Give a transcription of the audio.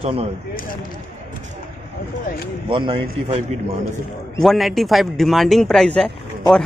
195 की डिमांड है sir. 195 demanding price है। और।